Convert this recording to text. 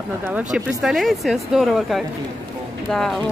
Да, вообще, представляете, здорово как. Да.